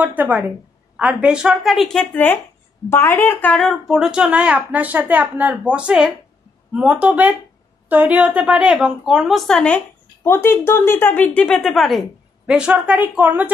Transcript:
করতে পারে। আর বেসরকারি ক্ষেত্রে বাইরের কারোর প্ররোচনায় আপনার সাথে আপনার বসের মতভেদ তৈরি হতে পারে এবং কর্মস্থানে প্রতিদ্বন্দ্বিতা বৃদ্ধি পেতে পারে। বেসরকারি কর্মচারী।